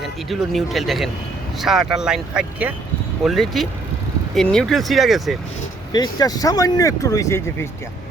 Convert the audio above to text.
এটা হলো নিউট্রাল। দেখেন শার্ট আর লাইন ফাইটকে অলরেডি এই নিউট্রাল ছিঁড়া গেছে, পেজটা সামান্য একটু রয়েছে, এই যে পেজটা।